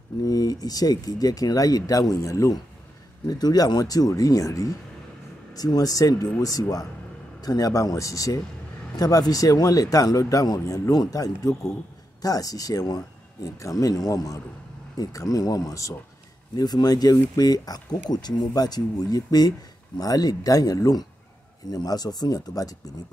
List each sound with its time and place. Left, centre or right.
0.2 s speech: left
3.3 s speech: left
16.5 s speech: left